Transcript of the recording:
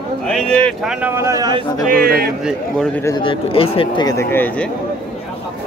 এই যে ঠান্ডা মালাই। আপনাদের গরু দুটো যদি একটু এই সাইড থেকে দেখা, এই যে।